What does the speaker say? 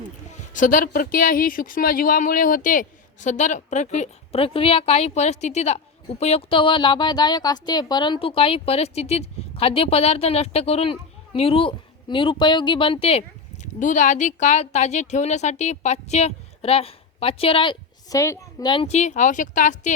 सदर प्रक्रिया ही सूक्ष्मजीवांमुळे होते. सदर प्रक्रिया काही परिस्थितीत उपयुक्त व लाभदायक असते, परंतु काही परिस्थितीत खाद्यपदार्थ नष्ट करून निरुपयोगी बनते. दूध अधिक काळ ताजे ठेवण्यासाठी पाश्चरायझेशनची आवश्यकता असते.